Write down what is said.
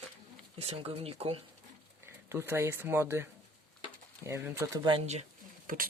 Jestem w gołębniku. Tutaj jest młody. Nie wiem, co to będzie. Po